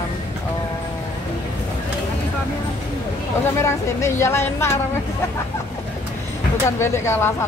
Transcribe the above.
Oh. Oh, sampai orang sini, iyalah enak. Bukan balik ke alasan.